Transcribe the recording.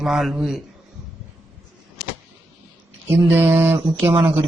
வாழ்வு. இந்த முக்கியமான குறிப்பு.